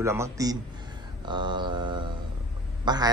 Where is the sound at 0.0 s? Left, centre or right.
Centre.